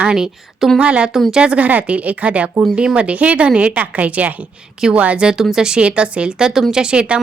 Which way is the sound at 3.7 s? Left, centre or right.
Right.